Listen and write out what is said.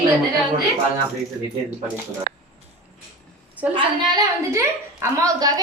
வந்து அப்படின்னு சொல்லிட்டு இது பண்ணி சொல்றாங்க. அதனால வந்துட்டு அம்மாவுக்காக.